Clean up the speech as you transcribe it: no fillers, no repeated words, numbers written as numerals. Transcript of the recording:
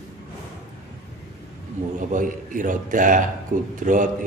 Apa iradah, kudrat.